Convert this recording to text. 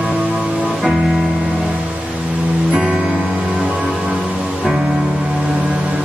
(no speech)